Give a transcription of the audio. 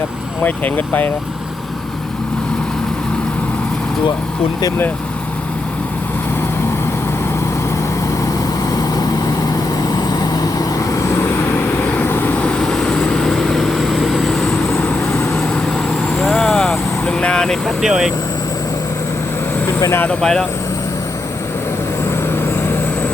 ครับไม่แข็งเกินไปนะ ดูอะฝุ่นเต็มเลย หนึ่งนาในแป๊บเดียวเอง ขึ้นไปนาต่อไปแล้ว